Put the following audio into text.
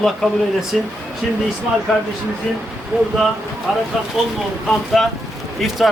Allah kabul eylesin. Şimdi İsmail kardeşimizin burada Arakan 10 nolu kampta iftar.